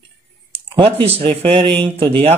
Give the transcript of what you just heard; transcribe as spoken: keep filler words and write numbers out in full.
What is referring to the